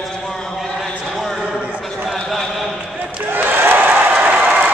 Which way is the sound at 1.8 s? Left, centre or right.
Centre.